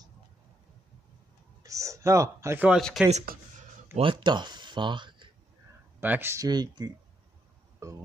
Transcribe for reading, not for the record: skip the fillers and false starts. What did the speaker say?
Oh, I can watch Case. What the fuck? Backstreet.